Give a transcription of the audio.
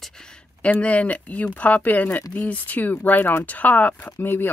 And then you pop in these two right on top, maybe